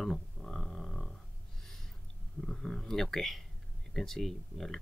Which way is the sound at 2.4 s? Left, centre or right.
Centre.